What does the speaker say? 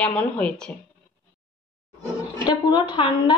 কেমন হয়েছে। এটা পুরো ঠান্ডা।